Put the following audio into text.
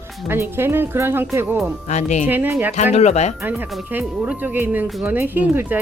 아니, 걔는 그런 형태고 아, 네. 걔는 약간 다 눌러봐요? 아니, 잠깐만. 걔 오른쪽에 있는 그거는 흰 글자.